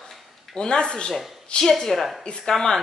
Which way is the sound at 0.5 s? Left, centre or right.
Left.